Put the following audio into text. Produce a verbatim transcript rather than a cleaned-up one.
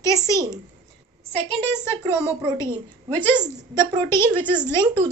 Casein. Second is the chromoprotein, which is the protein which is linked to